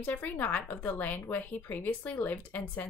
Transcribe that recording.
Every night of the land where he previously lived and sends